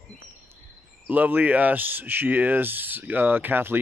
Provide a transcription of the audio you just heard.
Lovely as she is, Kathleen.